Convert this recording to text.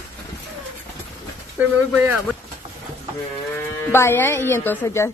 Pero me voy a... Vaya, y entonces ya.